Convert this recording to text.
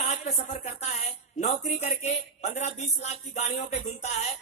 जहाज पे सफर करता है, नौकरी करके 15-20 लाख की गाड़ियों पे घूमता है।